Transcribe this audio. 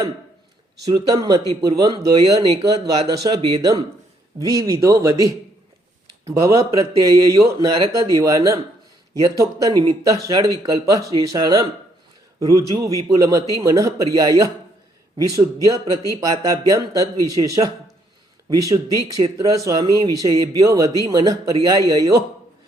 શ્રુતમ મતિપૂર્વમ દ્વયનેક દ્વાદશ ભેદમ દ્વિવિધો વધિ. ભવ પ્રત્યયો નારક દેવાનામ યથોક્ત નિમિત્ત ષડવિકલ્પ શેષાણામ રુજુ વિપુલમતિ મનઃ પર્યાય વિશુદ્ધ પ્રતિપાતાભ્યામ તદ્વિશેષ વિશુદ્ધિ ક્ષેત્ર સ્વામી વિષયેભ્યો વધિ મનઃ પર્યાયયો.